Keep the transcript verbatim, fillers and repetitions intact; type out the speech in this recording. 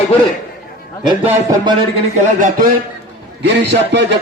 गुरे यांचा सन्मान या ठिकाणी केला जातोय. गिरीशाप्पा.